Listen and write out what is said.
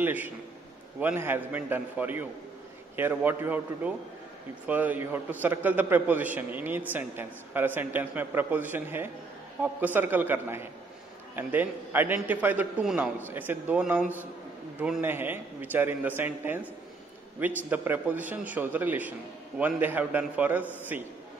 Relation. One has been done for you. Here what you have to do, you have to circle the preposition in each sentence. Her sentence में preposition है, आपको circle करना है. And then identify the two nouns. ऐसे दो nouns ढूंढने हैं which are in the sentence which the preposition shows relation. One they have done for us, see.